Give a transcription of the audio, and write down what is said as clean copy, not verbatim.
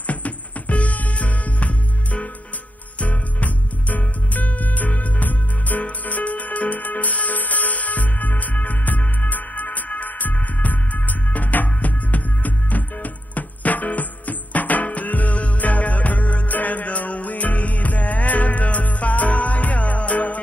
Look at the earth and the wind and the fire.